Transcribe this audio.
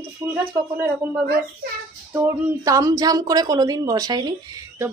ফুল গাছ কখনো এরকমভাবে তোর তামঝাম করে কোনোদিন বসাইনি। তো।